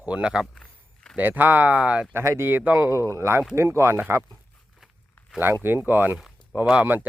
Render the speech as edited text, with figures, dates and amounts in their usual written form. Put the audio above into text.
ขนนะครับ แต่ถ้าจะให้ดีต้องล้างพื้นก่อนนะครับ ล้างพื้นก่อน เพราะว่ามันจะ